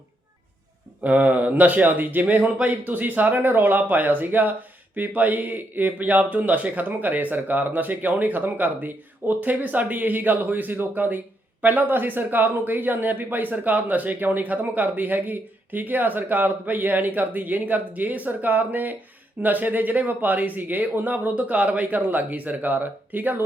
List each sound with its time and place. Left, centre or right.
1.0 s speech: right